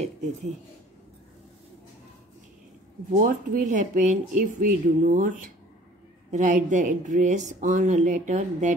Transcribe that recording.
कहते थे। What will happen if we do not write the address on a letter that